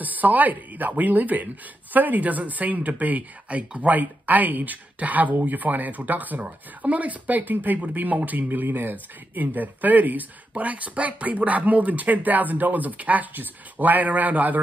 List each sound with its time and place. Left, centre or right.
0.0 s speech: right